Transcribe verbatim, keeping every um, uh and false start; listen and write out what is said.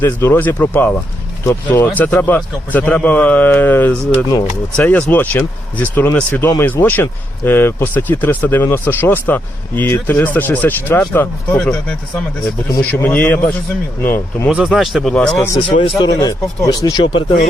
Десь в дорозі пропала. Тобто це треба, Будь ласка, в це треба, е, з- ну, це є злочин зі сторони, свідомий злочин е, по статті триста дев'яносто шість і Чуєте, що вам триста шістдесят четвертій. говорять? Навіщо ви повторюєте одне й те саме десять разів? Бо тому що мені я Ми вас давно бачу. зрозуміли. Ну, тому зазначте, будь ласка, зі вам уже десятий своєї сторони. раз повторю. Ви ж слідчо оперативна Ви